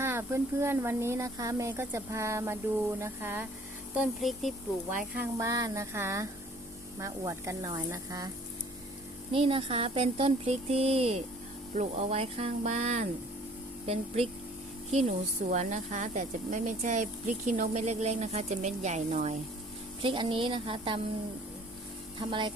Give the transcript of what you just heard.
เพื่อนๆวันนี้นะคะเมย์ก็จะพามาดูนะคะ ต้นพริกที่ปลูกไว้ข้างบ้านนะคะ มาอวดกันหน่อยนะคะ นี่นะคะเป็นต้นพริกที่ปลูกเอาไว้ข้างบ้าน เป็นพริกขี้หนูสวนนะคะ แต่จะไม่ใช่พริกขี้นกเม็ดเล็ก ๆนะคะ จะเม็ดใหญ่หน่อย พริกอันนี้นะคะ ทำอะไร